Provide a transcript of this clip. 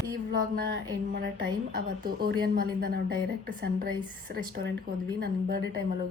ಈ ವ್ಲಾಗ್ನ ಎಂಡ್ ಮಾಡೋ ಟೈಮ್. ಅವತ್ತು ಓರಿಯನ್ ಮಾಲಿಂದ ನಾವು ಡೈರೆಕ್ಟ್ ಸನ್ರೈಸ್ ರೆಸ್ಟೋರೆಂಟ್ಗೆ ಹೋದ್ವಿ. ನನ್ನ ಬರ್ಡೇ ಟೈಮಲ್ಲಿ.